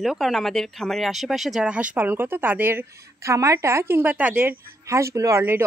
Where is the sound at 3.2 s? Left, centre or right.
Right.